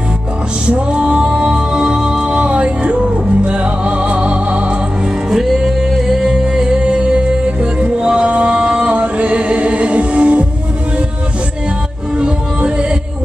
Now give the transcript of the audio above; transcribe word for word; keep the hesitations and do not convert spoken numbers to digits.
Că așa-i lumea trecătoare. Unul naște, altul moare.